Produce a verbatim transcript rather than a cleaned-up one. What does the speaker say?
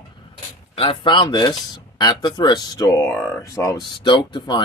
And I found this at the thrift store, so I was stoked to find.